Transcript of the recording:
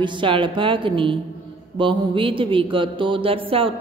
વિશાળ ભાગની બહુવિધ વિગતો દર્શાવતા.